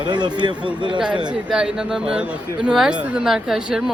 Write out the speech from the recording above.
Para lafı yapıldı lafı. Gerçekten inanamıyorum. Para lafı yapıldı. Üniversiteden arkadaşlarım.